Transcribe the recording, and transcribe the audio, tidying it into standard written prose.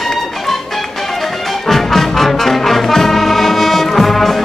(no speech)